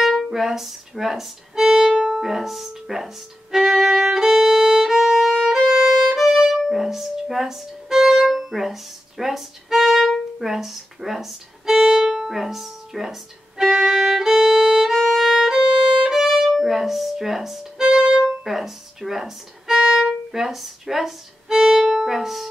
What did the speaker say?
Rest, rest, rest, rest. Rest, rest, rest, rest, rest, rest, rest, rest. Rest, rest, rest, rest, rest, rest, rest.